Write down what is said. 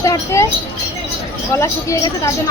হাঁটতে গলা শুকিয়ে গেছে, তার জন্য।